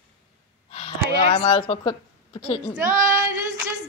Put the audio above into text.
Well, I might as well quit pretending. Just.